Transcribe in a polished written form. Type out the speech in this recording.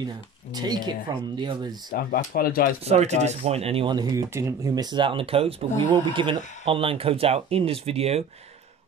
Take it from the others. I apologise for that, Sorry to disappoint anyone who misses out on the codes, but we will be giving online codes out in this video.